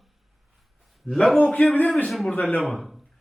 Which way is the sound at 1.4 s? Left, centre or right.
Left.